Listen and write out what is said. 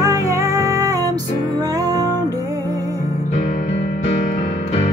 I am surrounded.